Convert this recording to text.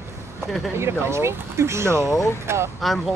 Are you gonna punch me? No. Oh. I'm holding.